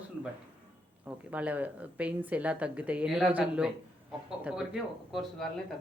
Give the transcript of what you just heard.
బట్టి. ఓకే, వాళ్ళ పెయిన్స్ ఎలా తగ్గుతాయి, ఎన్ని రోజుల్లో? ఎలా తగ్గుతాయి? ఒక్కొక్కరికి ఒక్కొక్క కోర్సు వల్లనే.